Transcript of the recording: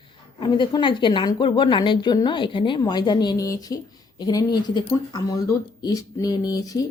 আমি দেখুন আজকে নান করব। নানের জন্য এখানে ময়দা নিয়ে নিয়েছি, এখানে নিয়েছি দেখুন আমুল দুধ, ইস্ট নিয়ে নিয়েছি।